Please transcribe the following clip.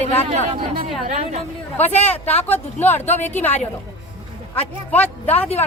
રાતના. પછી ટાંકો દૂધનો અડધો વેકી માર્યો હતો. આ 5-10 દિવસ.